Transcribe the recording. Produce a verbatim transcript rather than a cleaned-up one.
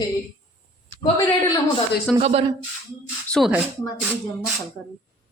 Copyright એટલે શું થતું હશે, તને ખબર હે? શું થાય? માંથી બીજે નકલ કરવી.